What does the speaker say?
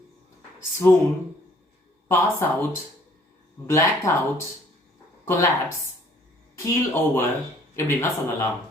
Swoon, pass out, black out, collapse, keel over இப்படின்னா சொல்லலாம்.